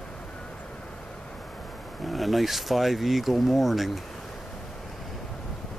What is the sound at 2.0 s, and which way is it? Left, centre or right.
Speech, centre.